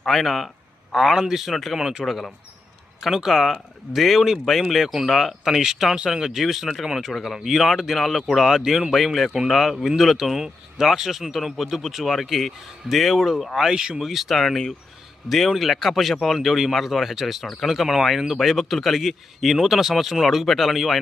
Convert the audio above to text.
ఆయన ఆనందిస్తున్నట్లుగా మనం చూడగలం. కనుక దేవుని భయం లేకుండా తన ఇష్టానుసారంగా జీవిస్తున్నట్లుగా మనం చూడగలం. ఈనాటి దినాల్లో కూడా దేవుని భయం లేకుండా విందులతోనూ ద్రాక్షరసంతోనూ పొద్దుపుచ్చు వారికి దేవుడు ఆయుష్ ముగిస్తాడని, దేవునికి లెక్క చెప్పాలని దేవుడు ఈ మాటల ద్వారా హెచ్చరిస్తున్నాడు. కనుక మనం ఆయన యందు భయభక్తులు కలిగి ఈ నూతన సంవత్సరంలో అడుగు పెట్టాలని ఆయన.